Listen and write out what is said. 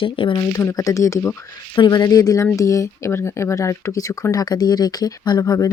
এবার আমি ধনেপাতা দিয়ে দিব। ধনেপাতা দিয়ে দিলাম, দিয়ে এবার আরেকটু কিছুক্ষণ ঢাকা দিয়ে রেখে ভালোভাবে।